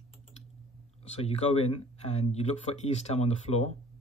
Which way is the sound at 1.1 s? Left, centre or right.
Left.